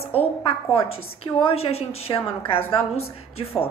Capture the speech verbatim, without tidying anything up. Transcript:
Ou pacotes, que hoje a gente chama, no caso da luz, de fótons.